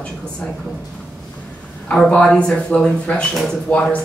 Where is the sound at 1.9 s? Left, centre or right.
Centre.